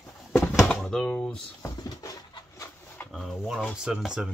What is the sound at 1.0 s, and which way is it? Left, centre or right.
Speech, centre.